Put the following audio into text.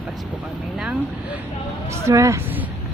Pas po kami ng stress.